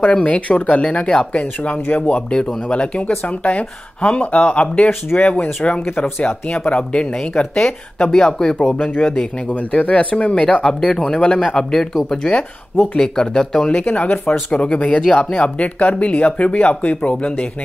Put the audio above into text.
पर make sure कर लेना कि आपका इंस्टाग्राम जो है वो अपडेट होने वाला है, क्योंकि सम टाइम हम अपडेट्स जो है वो इंस्टाग्राम की तरफ से आती हैं पर अपडेट नहीं करते, तब भी आपको ये प्रॉब्लम जो है देखने को मिलती है। तो ऐसे में मेरा अपडेट होने वाला है, मैं अपडेट के ऊपर जो है वो क्लिक कर देता हूँ। लेकिन अगर फर्ज करो कि भैया जी आपने अपडेट कर भी लिया फिर भी आपको ये प्रॉब्लम देखने